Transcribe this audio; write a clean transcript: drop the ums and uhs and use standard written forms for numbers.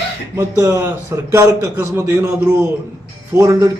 ಮತ್ತು ಸರ್ಕಾರಕ್ಕೆ ಅಕಸ್ಮಾತ್ ಏನಾದರೂ 400.